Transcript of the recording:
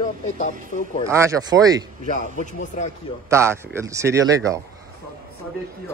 Etapa que foi o corte. Ah, já foi? Já. Vou te mostrar aqui, ó. Tá, seria legal. Sobe aqui, ó.